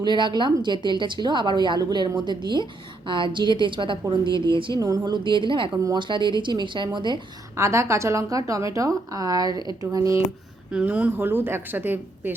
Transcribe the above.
তুলে রাখলাম যে তেলটা ছিল, আবার ওই আলুগুলো এর মধ্যে দিয়ে জিরে তেজপাতা ফোড়ন দিয়ে দিয়েছি, নুন হলুদ দিয়ে দিলাম। এখন মশলা দিয়ে দিয়েছি মিক্সারের মধ্যে আদা, কাঁচা লঙ্কা, টমেটো আর একটুখানি নুন হলুদ একসাথে পেস্ট।